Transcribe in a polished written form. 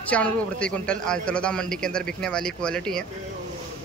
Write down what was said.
95 रुपये प्रति क्विंटल आज तलोदा मंडी के अंदर बिकने वाली क्वालिटी है।